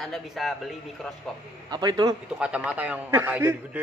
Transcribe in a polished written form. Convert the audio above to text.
Anda bisa beli mikroskop. Apa itu? Itu kacamata yang matanya jadi gede.